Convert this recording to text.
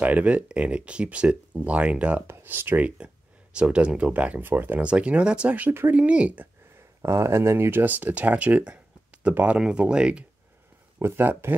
Side of it, and it keeps it lined up straight so it doesn't go back and forth. And I was like, you know, that's actually pretty neat. And then you just attach it to the bottom of the leg with that pin.